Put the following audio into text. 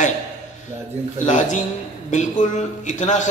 Lodging बिल्कुल इतना।